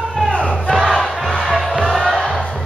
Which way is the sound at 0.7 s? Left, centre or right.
Centre.